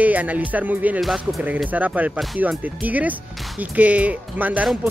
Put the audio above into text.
Analizar muy bien el Vasco, que regresará para el partido ante Tigres y que mandará un